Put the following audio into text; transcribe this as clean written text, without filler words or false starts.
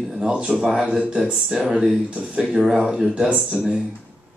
And ultraviolet dexterity to figure out your destiny.